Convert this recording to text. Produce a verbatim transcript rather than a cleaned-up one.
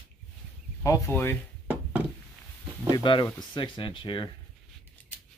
Hopefully, do better with the six inch here.